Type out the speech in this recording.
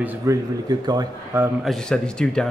He's a really, really good guy. As you said, he's due down.